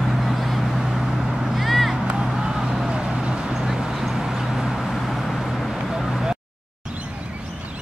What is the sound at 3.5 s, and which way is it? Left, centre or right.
Vehicle, centre.